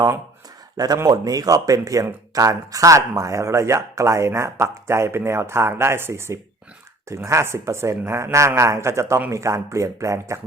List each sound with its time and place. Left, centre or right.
1.0 s speech: right